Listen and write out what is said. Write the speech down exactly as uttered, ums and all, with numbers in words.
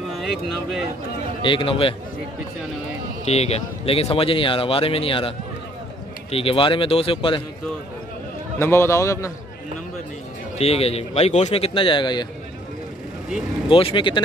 एक नब्बे। एक नब्बे। एक पचानवे। ठीक है, लेकिन समझ नहीं आ रहा, वारे में नहीं आ रहा। ठीक है, वारे में दो से ऊपर है। दो। नंबर बताओगे अपना? नंबर नहीं है। ठीक है जी। भाई गोश्त में कितना जाएगा ये? जी गोश्त में कितना?